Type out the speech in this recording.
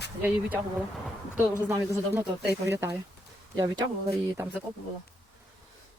Я її витягувала. Хто вже з нами дуже давно, то те й пам'ятає. Я витягувала її, там закопувала.